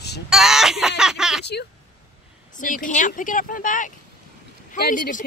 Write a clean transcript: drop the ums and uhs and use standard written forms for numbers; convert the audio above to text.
Did it pinch you? So you can't pick it up from the back? How are you supposed to